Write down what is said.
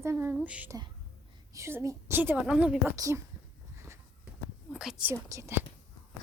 Neden ölmüş de. Şurada bir kedi var, ona bir bakayım. Kaçıyor kedi.